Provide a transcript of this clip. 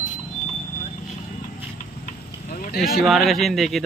ये शिवार का सीन देखिए।